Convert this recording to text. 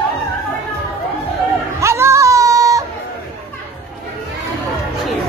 Hello!